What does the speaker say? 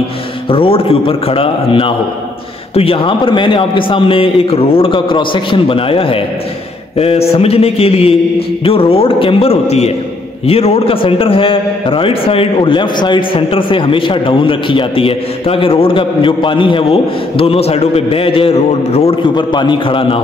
Road के ऊपर खड़ा ना हो। तो यहाँ पर मैंने आपके सामने एक रोड का क्रॉस सेक्शन बनाया है समझने के लिए। जो रोड कैम्बर होती है, ये रोड का सेंटर है, राइट साइड और left side centre से हमेशा डाउन रखी जाती है ताकि रोड का जो पानी है वो दोनों साइडों पे बह जाए, रोड के ऊपर पानी खड़ा ना हो।